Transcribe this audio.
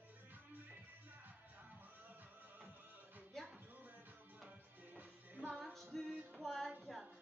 Très bien. Marche 2, 3, 4.